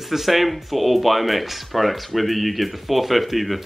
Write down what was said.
It's the same for all Biomax products, whether you get the 450, the